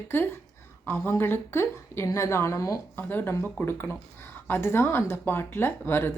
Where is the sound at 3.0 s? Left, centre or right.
Left.